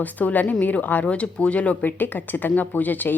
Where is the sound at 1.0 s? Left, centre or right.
Left.